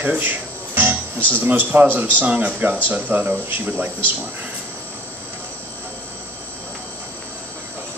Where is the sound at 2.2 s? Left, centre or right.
Right.